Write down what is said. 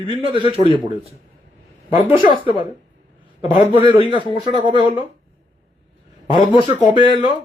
বিভিন্ন দেশে ছড়িয়ে পড়েছে, ভারতবর্ষে আসতে পারে। তা ভারতবর্ষে রোহিঙ্গা সমস্যাটা কবে হলো? ভারতবর্ষে কবে এলো?